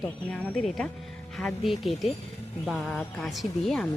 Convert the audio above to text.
তখন আমাদের এটা হাত দিয়ে কেটে বা কাঁচি দিয়ে আমরা।